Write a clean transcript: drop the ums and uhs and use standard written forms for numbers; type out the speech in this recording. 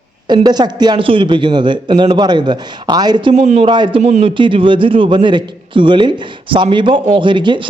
ശക്തിയാണ് സൂചിപ്പിക്കുന്നത് എന്നാണ് പറയുന്നത്. 1300 1320 രൂപ നിരക്കുകളിൽ സമീപം ഓഹരിക്ക്.